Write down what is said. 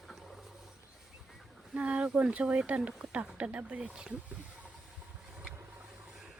నారు కొంచెం పోయేటందుకు ట్రాక్టర్ డబ్బా తెచ్చినాం.